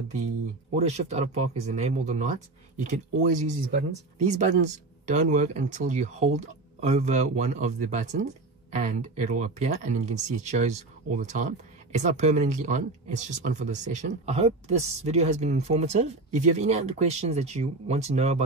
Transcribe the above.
The AutoShift out of park is enabled or not. You can always use these buttons. These buttons don't work until you hold over one of the buttons and it'll appear, and then you can see it shows all the time. It's not permanently on, it's just on for the session. I hope this video has been informative. If you have any other questions that you want to know about